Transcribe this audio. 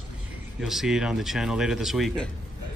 You'll see it on the channel later this week.